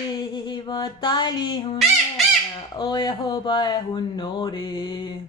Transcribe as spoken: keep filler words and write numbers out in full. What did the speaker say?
Hvor dejlig hun er, og jeg håber, at hun når det.